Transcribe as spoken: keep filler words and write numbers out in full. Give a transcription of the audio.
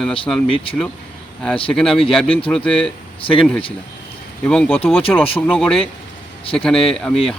National meet ছিল, আহ, সেখানে আমি জ্যাভলিন থ্রোতে সেকেন্ড হয়েছিলাম এবং গত বছর অশোকনগরে সেখানে আমি।